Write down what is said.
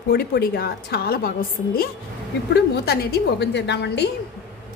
పొడి పొడిగా చాలా బాగా వస్తుంది. ఇప్పుడు మూత అనేది ఓపెన్ చేద్దామండి.